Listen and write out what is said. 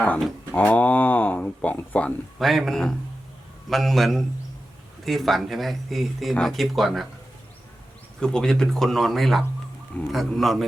ฝันอ๋อลุงป๋องฝัน ไม่มันเหมือนที่ฝันใช่ไหมที่มาคลิปก่อนอ่ะ คือผมจะเป็นคนนอนไม่หลับ ถ้านอนไม่